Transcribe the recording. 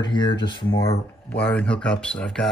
Here just for more wiring hookups. I've got